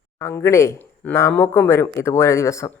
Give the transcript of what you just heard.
അങ്കിളേ, നമുക്കും വരും ഇതുപോലെ ദിവസം.